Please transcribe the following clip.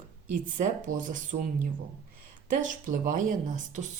І це поза сумнівом, теж впливає на стосунки.